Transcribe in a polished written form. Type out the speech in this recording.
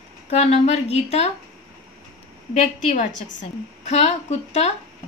क नंबर गीता व्यक्तिवाचक संज्ञा, ख कुत्ता।